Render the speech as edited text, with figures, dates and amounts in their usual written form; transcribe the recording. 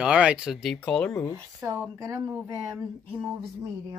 All right, so Deepcaller moves. So I'm going to move him. He moves medium.